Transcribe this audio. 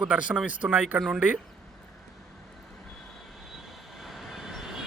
దర్శనమిస్తున్నాయి ఇక్కడ నుండి.